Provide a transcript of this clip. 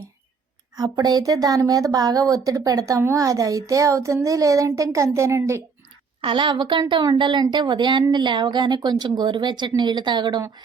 అప్పుడైతే దాని మీద బాగా ఒత్తిడి పెడతాము. అది అయితే అవుతుంది, లేదంటే ఇంకంతేనండి. అలా అవ్వకుండా ఉండాలంటే ఉదయాన్నే లేవగానే కొంచెం గోరువెచ్చటి నీళ్లు తాగడం.